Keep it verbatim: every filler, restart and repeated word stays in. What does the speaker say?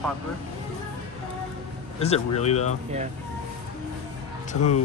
Popular. Is it really though? Yeah. To who?